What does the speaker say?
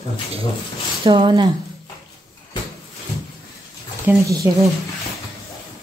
Στο, ναι. Και είναι και χειρούργο.